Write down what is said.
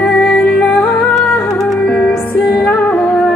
Months.